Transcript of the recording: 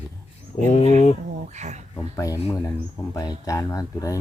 โอ้ โอ้ค่ะ ผมไปเมื่อนั้นผมไปอาจารย์ว่าตัวใด